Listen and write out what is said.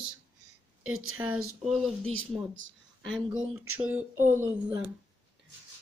It has all of these mods. I'm going to show you all of them.